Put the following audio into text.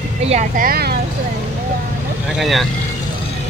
Bây giờ sẽ mua nước. Cả nhà.